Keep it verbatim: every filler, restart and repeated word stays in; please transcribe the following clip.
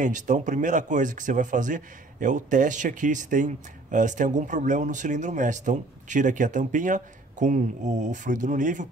Então, a primeira coisa que você vai fazer é o teste aqui se tem, uh, se tem algum problema no cilindro mestre. Então, tira aqui a tampinha com o, o fluido no nível.